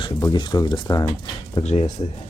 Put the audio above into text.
Bo gdzieś kogoś dostałem. Także jest.